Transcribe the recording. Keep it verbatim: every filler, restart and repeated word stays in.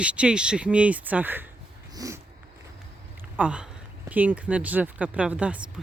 Czyściejszych miejscach. O, piękne drzewka, prawda?